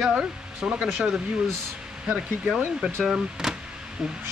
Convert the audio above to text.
Go. So I'm not going to show the viewers how to keep going, but we'll